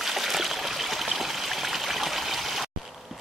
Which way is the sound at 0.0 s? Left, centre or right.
Centre.